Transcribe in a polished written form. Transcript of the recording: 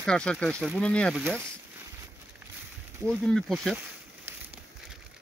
Karşı arkadaşlar bunu ne yapacağız? Uygun bir poşet.